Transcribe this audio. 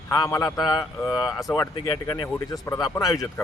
हा आम्हाला आता असं वाटतं की या ठिकाणी होडीची स्पर्धा आपण आयोजित करावी.